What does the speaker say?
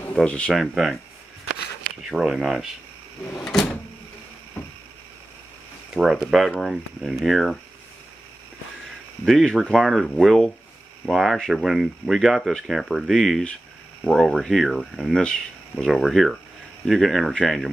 Does the same thing. It's just really nice. Throughout the bedroom, in here. These recliners will, well actually when we got this camper, these were over here and this was over here. You can interchange them.